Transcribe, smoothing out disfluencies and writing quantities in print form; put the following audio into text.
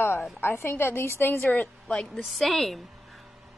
I think that these things are like the same.